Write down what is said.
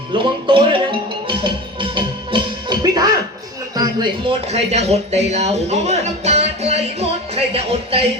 ระวังตัวด้วยนะ พิธา น้ำตาไหลหมดใครจะอดได้เล่า เอามา น้ำตาไหลหมดใครจะอดได้